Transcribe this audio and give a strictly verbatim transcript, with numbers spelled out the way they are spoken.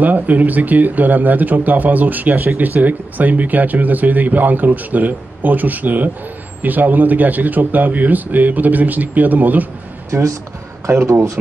Önümüzdeki dönemlerde çok daha fazla uçuş gerçekleştirerek Sayın Büyükelçimizin de söylediği gibi Ankara uçuşları, O uçuşları, inşallah bunları da gerçekten çok daha büyürüz. E, bu da bizim için ilk bir adım olur. Кайырдуу болсун.